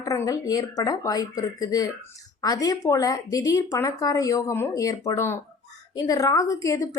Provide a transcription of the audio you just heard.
மாற்றங்கள் ஏற்பட வாய்ப்பு இருக்குது. அதே போல் திடீர் பணக்கார யோகமும் ஏற்படும். இந்த ராகு கேது.